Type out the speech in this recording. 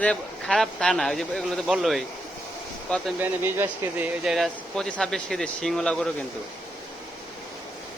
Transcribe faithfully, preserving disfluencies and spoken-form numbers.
খারাপ তা না, ওই যে এগুলো তো বললোই প্রথম বিয়ানে বিশ বাইশ কেজি, ওই যে এটা পঁচিশ ছাব্বিশ কেজি শিংওয়ালা গরু কিন্তু।